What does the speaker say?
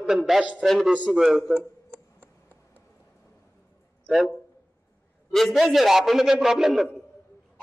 એકદમ best friend બેસી ગયો તો બેસ બેસ યાર, આપણને કઈ પ્રોબ્લેમ નથી.